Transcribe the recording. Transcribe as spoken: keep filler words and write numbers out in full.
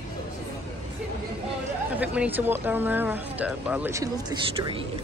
I think we need to walk down there after, but I literally love this street.